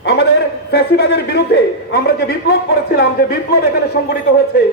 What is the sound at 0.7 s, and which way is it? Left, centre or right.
A man's voice, left.